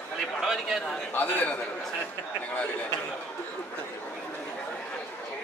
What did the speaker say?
അത് തന്നെ തന്നെ ഞങ്ങളാരും.